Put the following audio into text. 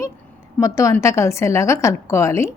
మొత్తం అంతా కలిసేలాగా కలుపుకోవాలి.